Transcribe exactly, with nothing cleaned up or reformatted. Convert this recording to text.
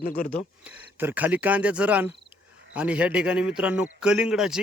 करतो. तर खाली कांद्याचं रान आणि ह्या ठिकाणी मित्रांनो कलिंगडाची.